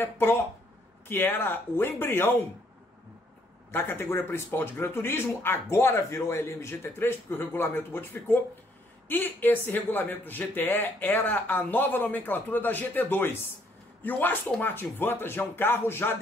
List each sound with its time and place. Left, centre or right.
0.0 s speech: left
3.7 s speech: left